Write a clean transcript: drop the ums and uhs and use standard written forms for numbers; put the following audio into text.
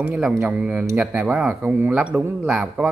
Như lòng nhòng Nhật này bác là không lắp đúng là các bác.